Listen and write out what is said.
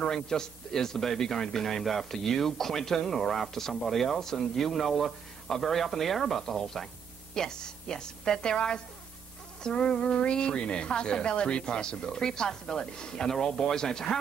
Just is the baby going to be named after you, Quentin, or after somebody else? And you, Nola, are very up in the air about the whole thing. Yes, yes. That there are three names, possibilities. Yeah, three possibilities. Three possibilities. Yeah. And they're all boys' names.